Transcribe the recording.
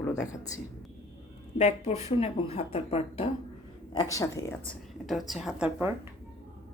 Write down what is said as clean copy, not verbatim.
দেখাচ্ছি। Back portion এবং হাতার পার্টটা একসাথেই আছে। এটা হচ্ছে হাতার পার্ট।